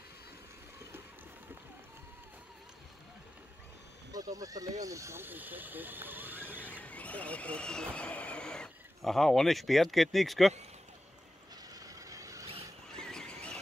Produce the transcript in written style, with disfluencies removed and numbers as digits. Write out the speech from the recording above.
Aha, ohne Sperrt geht nichts, gell?